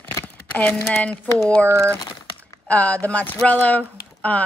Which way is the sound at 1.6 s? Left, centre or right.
Right.